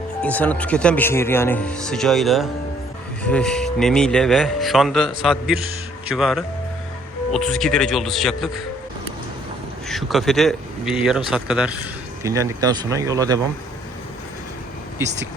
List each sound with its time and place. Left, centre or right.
0.2 s speech: centre
9.9 s a man's voice: centre